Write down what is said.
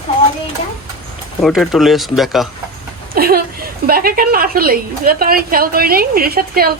ওটা একটু লেস বেঁকা। ব্যাকা কেন আসলেই এটা আমি খেয়াল করি নাই, রিশাদ খেয়াল।